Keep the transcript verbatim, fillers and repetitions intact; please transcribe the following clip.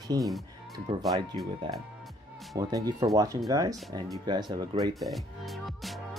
Team to provide you with that. Well, thank you for watching, guys, and you guys have a great day.